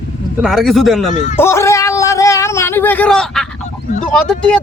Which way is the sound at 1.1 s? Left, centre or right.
Left.